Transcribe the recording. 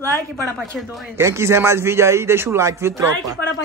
Like para a parte 2. Quem quiser mais vídeo aí, deixa o like, viu, tropa? Like para a